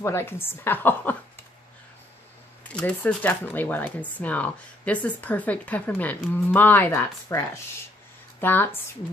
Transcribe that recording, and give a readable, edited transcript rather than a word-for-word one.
What I can smell. This is definitely what I can smell. This is perfect peppermint. My, that's fresh. That's